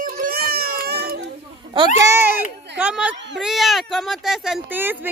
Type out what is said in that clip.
Ok, ¿cómo, Bria, cómo te sentís?